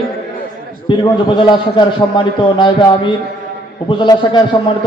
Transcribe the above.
পীরগঞ্জ উপজেলা শাখার সম্মানিত নায়েবে আমির, উপজেলা শাখার সম্মানিত।